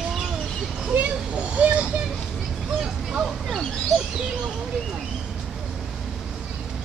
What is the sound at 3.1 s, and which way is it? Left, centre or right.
Hubbub, centre.